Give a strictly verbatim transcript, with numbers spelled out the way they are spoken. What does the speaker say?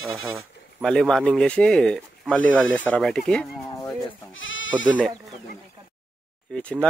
ఆహా. మళ్ళీ మార్నింగ్ లేచి మళ్ళీ వదిలేస్తారా బయటికి? వదిలేస్తాం. పొద్దున్నే. పొద్దున్నే. ఇవి చిన్న.